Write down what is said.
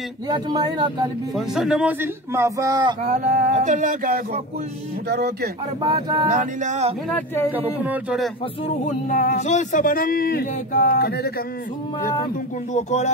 Liyatma'inna qalbi. Fo n sondomoo si maafaa. Qala. Ate Ala ko a ye ko. Fakhudh. Mutaroo ke. Arba'atan. Naani la. Min at-tayri. Ka bo kunoolu to de. Fasurhunna. I soo saba naŋ. Ilayka. Ka naa ite kaŋ. Summa. I ye kuntuŋ kuntu wo koolaa.